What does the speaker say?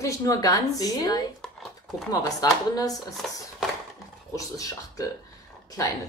Wirklich nur ganz sehen. Gucken mal, was da drin ist. Es ist eine große Schachtel. Kleine.